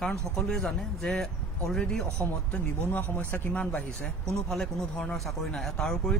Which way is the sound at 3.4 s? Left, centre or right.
Left.